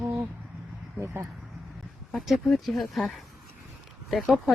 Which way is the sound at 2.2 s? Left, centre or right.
Centre.